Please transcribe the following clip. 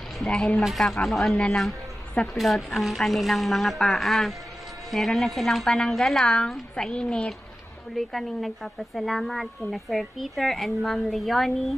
Dahil magkakaroon na ng saplot ang kanilang mga paa. Meron na silang pananggalang sa init. Tuloy kaming nagpapasalamat kina Sir Peter and Ma'am Leonie.